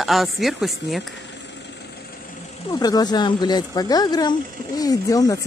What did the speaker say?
А сверху снег. Мы продолжаем гулять по Гаграм и идем на